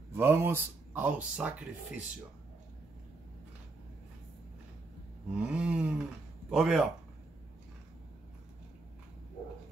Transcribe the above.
Vamos ao sacrifício. Vamos ver, ó.